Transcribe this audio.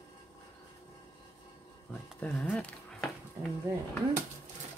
Like that. And then